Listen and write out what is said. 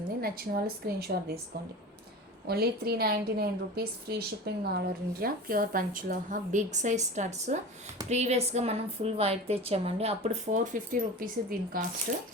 నచ్చిన వాళ్ళు screen shot తీసుకోండి. Only ₹399, free shipping all over India. Pure పంచలోహ, big size studs. ప్రీవియస్గా మనం ఫుల్ వైట్ తెచ్చామండి. అప్పుడు ₹450 దీని కాస్ట్.